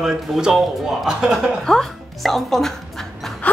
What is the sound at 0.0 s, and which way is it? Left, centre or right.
Speech, centre.